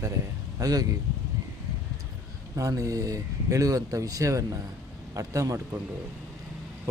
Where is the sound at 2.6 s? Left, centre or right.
Right.